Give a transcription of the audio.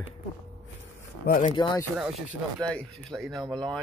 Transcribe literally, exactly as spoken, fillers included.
Right then guys, so that was just an update, just let you know I'm alive.